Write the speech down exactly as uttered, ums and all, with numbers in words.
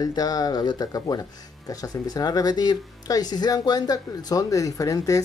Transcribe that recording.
Gaviota Capuana. Acá ya se empiezan a repetir. Ahí, si se dan cuenta, son de diferentes.